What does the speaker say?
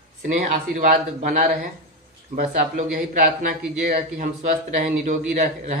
स्नेह आशीर्वाद बना रहे। बस आप लोग यही प्रार्थना कीजिएगा कि हम स्वस्थ रहें, निरोगी रहें।